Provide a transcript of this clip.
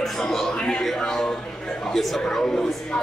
You get some of those.